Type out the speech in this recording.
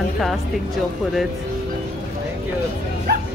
Fantastic job with it. Thank you.